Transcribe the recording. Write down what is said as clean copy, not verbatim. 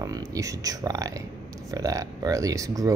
You should try for that, or at least grow.